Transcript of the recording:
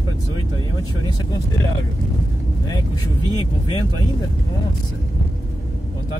Para 18 aí é uma diferença considerável, né? Com chuvinha e com vento ainda, nossa. Vontade.